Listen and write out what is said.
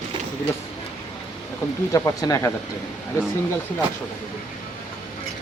এগুলো এখন দুইটা পাচ্ছেন 1000 টাকা। আগে সিঙ্গেল ছিল 800 টাকা। এগুলো।